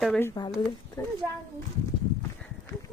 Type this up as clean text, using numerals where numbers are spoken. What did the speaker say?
বেশ ভালো দেখতে। জানি।